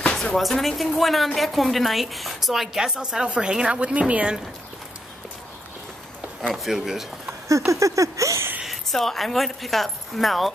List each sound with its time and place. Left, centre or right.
0.4 s a woman's voice: centre
6.5 s a woman's voice: centre
7.4 s a sound: right
8.6 s speech: centre